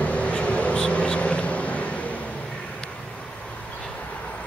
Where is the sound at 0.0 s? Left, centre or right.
Left.